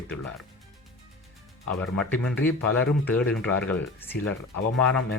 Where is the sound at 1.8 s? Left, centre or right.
Centre.